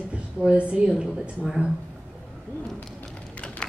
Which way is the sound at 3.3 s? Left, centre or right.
Left.